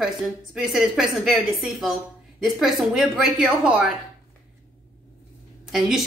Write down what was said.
Person. Spirit said this person is very deceitful. This person will break your heart. And you should.